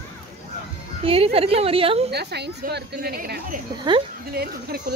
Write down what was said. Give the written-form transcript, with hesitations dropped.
ஏறி சறுக்கலாம் வரியா? இதான் சயின்ஸ் பார்க்குன்னு நினைக்கிறேன்.